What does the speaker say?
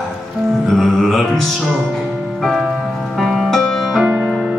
Love you so.